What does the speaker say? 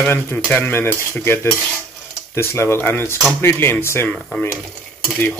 7 to 10 minutes to get this level, and it's completely in sim. I mean, the